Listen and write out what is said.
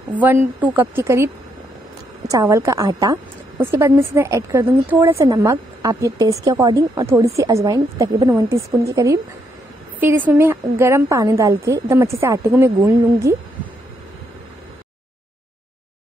1-2 cup के करीब चावल का आटा। उसके बाद मैं इसमें ऐड कर दूंगी थोड़ा सा नमक आपके टेस्ट के अकॉर्डिंग और थोड़ी सी अजवाइन तकरीबन 1 टीस्पून के करीब। फिर इसमें मैं गर्म पानी डाल के एकदम अच्छे से आटे को मैं गूंद लूँगी।